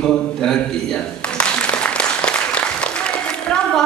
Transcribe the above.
Терапія. Справа.